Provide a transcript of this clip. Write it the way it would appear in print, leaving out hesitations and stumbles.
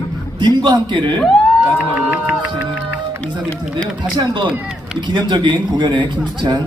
님과 함께를 마지막으로 김주찬은 인사드릴 텐데요. 다시 한번 이 기념적인 공연에 김주찬.